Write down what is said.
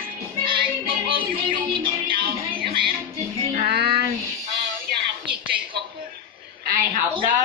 À, ôm ôm vu vu tròn tròn vậy đó mẹ. À. Giờ học gì kỳ cục. Ai học đó?